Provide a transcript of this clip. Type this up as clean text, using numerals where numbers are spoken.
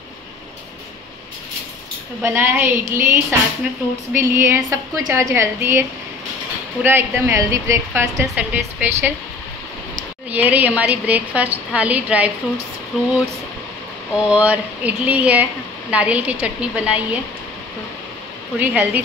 तो बनाया है इडली, साथ में फ्रूट्स भी लिए हैं, सब कुछ आज हेल्दी है, पूरा एकदम हेल्दी ब्रेकफास्ट है, संडे स्पेशल। तो ये रही हमारी ब्रेकफास्ट थाली, dry fruits, fruits और इडली है, नारियल की चटनी बनाई है, तो पूरी हेल्दी।